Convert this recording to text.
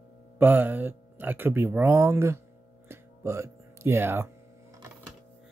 But I could be wrong. But yeah.